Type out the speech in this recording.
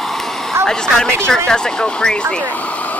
I just got to make sure it doesn't go crazy.